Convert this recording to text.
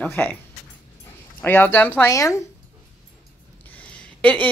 Okay. Are y'all done playing? It